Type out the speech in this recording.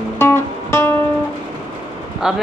अब।